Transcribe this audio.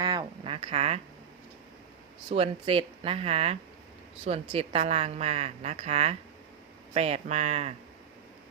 9 นะคะ ส่วน 7 นะคะ ส่วน 7 ตารางมานะคะ 8 มา